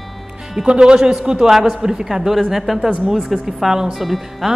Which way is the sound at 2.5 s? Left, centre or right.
Centre.